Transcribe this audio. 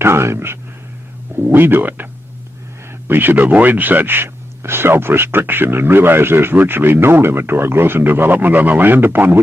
Times. We do it. We should avoid such self-restriction and realize there's virtually no limit to our growth and development on the land upon which